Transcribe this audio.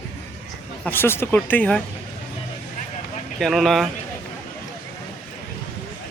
আফসোস তো করতেই হয়, কেননা।